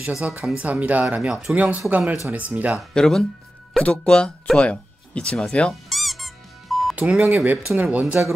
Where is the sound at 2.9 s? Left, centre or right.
Centre.